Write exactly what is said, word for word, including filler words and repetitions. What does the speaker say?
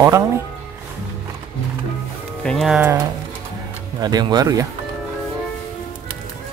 Orang nih. Kayaknya nggak ada yang baru ya.